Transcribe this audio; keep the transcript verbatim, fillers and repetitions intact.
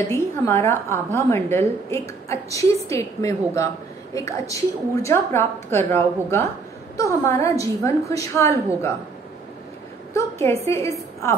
यदि हमारा आभा मंडल एक अच्छी स्टेट में होगा, एक अच्छी ऊर्जा प्राप्त कर रहा होगा, तो हमारा जीवन खुशहाल होगा। तो कैसे इस।